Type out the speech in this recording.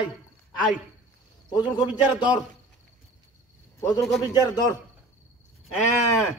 I, Fazlul কবির যারে ধর। ফজলুল কবির যারে ধর। হ্যাঁ।